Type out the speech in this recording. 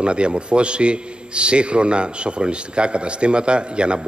Να διαμορφώσει σύγχρονα σοφρονιστικά καταστήματα για να